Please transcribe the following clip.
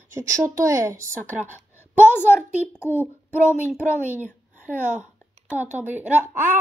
Že čo to je, sakra? Pozor, typku! Promiň, promiň. Jo, toto by.